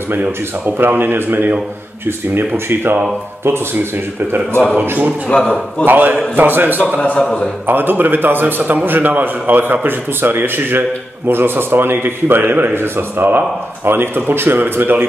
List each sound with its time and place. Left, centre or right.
0.1 s a man's voice: right
5.3 s a man's voice: left
5.9 s a man's voice: right
7.0 s a man's voice: left
7.6 s a man's voice: right